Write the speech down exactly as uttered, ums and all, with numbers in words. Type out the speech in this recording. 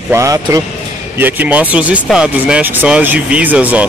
Quatro. E aqui mostra os estados, né? Acho que são as divisas, ó.